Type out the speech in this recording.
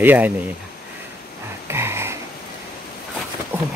Ya ini. Oke. Oh.